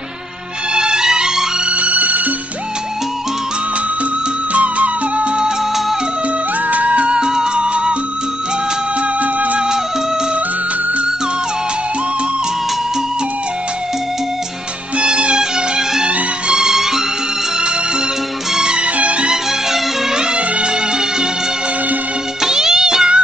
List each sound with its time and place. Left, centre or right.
0.7 s music: centre
1.7 s music: right
4.6 s music: right
6.7 s music: right
7.1 s music: centre
9.2 s music: right
15.0 s music: right; by 17.0 s centre
18.5 s music: centre
18.9 s music: right
22.4 s music: centre